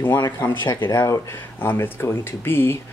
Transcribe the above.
You want to come check it out, it's going to be